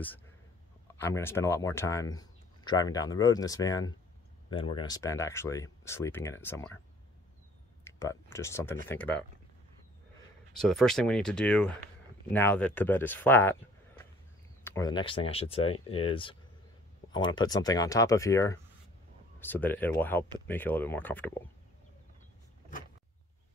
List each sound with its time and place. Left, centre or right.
0.9 s speech: centre
7.8 s speech: centre
10.5 s speech: centre
14.6 s speech: centre